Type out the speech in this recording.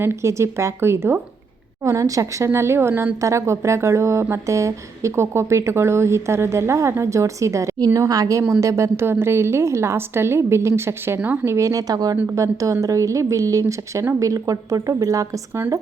1 KG pack ಇದು. ಒಂದೊಂದು ಸೆಕ್ಷನಲ್ಲಿ ಒಂದೊಂದು ಥರ ಗೊಬ್ಬರಗಳು ಮತ್ತು ಈ ಕೋಕೋಪೀಟ್ಗಳು ಈ ಥರದ್ದೆಲ್ಲ ಜೋಡಿಸಿದ್ದಾರೆ. ಇನ್ನು ಹಾಗೆ ಮುಂದೆ ಬಂತು ಅಂದರೆ ಇಲ್ಲಿ ಲಾಸ್ಟಲ್ಲಿ ಬಿಲ್ಲಿಂಗ್ ಸೆಕ್ಷನ್ನು. ನೀವೇನೇ ತಗೊಂಡು ಬಂತು ಅಂದರೂ ಇಲ್ಲಿ billing section, bill ಕೊಟ್ಬಿಟ್ಟು ಬಿಲ್ ಹಾಕಿಸ್ಕೊಂಡು.